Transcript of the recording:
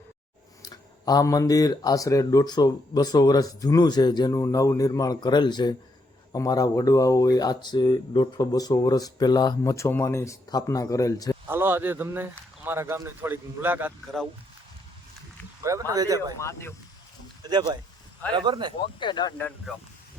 આ મંદિર આશરે 150-200 વર્ષ જૂનું છે, જેનું નવું નિર્માણ કરેલ છે. અમારા વડવાઓએ આજથી 150-200 વર્ષ પહેલાં મચ્છોમાની સ્થાપના કરેલ છે. હાલો, આજે તમને અમારા ગામની થોડીક મુલાકાત કરાવું, બરાબર ને વેજાભાઈ? વેજાભાઈ, બરાબર ને? Okay, done done bro.